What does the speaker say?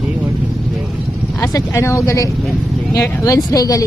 Or Tuesday? Sa ano gali? Wednesday. Wednesday gali.